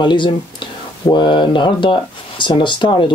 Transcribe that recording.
والنهاردة سنستعرض.